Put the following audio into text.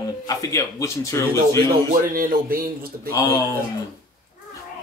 I forget which material was used. There's no wood in there, no beams. What's the big?